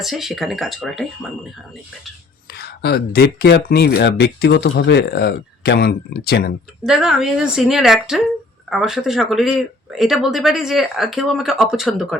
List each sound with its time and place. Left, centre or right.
0.0 s speech: centre
2.5 s speech: left
6.8 s speech: centre